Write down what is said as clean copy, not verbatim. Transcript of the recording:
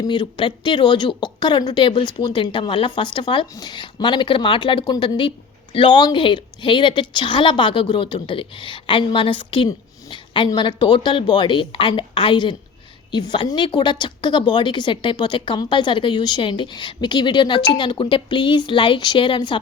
మీరు ప్రతిరోజు ఒక్క 2 టేబుల్ స్పూన్ తినటం వల్ల first of all మనం ఇక్కడ మాట్లాడుకుంటుంది long hair, hair అయితే చాలా బాగా గ్రోత్ ఉంటుంది. అండ్ మన స్కిన్ అండ్ మన total body and iron ఇవన్నీ కూడా చక్కగా బాడీకి సెట్ అయిపోతే కంపల్సరీగా యూజ్ చేయండి. మీకు ఈ వీడియో నచ్చింది అనుకుంటే please like, share and.